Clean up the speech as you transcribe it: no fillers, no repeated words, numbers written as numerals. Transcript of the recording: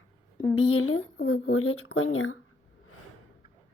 Білі виводять коня.